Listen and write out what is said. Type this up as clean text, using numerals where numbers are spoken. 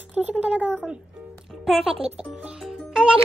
Sinisipon talaga ako. Perfect lipstick. Ang lagi